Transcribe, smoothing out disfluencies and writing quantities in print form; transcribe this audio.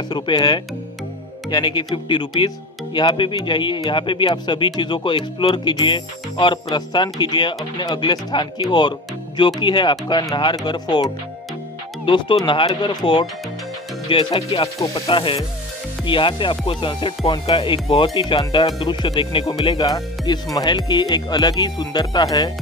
रुपये है, यानी कि 50 रुपीज़। यहाँ पे भी जाइए, यहाँ पे भी आप सभी चीज़ों को एक्सप्लोर कीजिए और प्रस्थान कीजिए अपने अगले स्थान की ओर, जो कि है आपका नाहरगढ़ फोर्ट। दोस्तों, नाहरगढ़ फोर्ट जैसा कि आपको पता है कि यहाँ से आपको सनसेट पॉइंट का एक बहुत ही शानदार दृश्य देखने को मिलेगा। इस महल की एक अलग ही सुंदरता है।